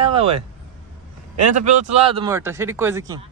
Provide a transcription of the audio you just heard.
Ela, ué. Entra pelo outro lado, amor. Tá cheio de coisa aqui.